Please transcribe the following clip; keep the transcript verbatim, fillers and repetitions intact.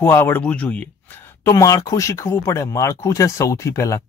આવડવું જોઈએ. તો માળખું શીખવું પડે. માળખું છે સૌથી પહેલા.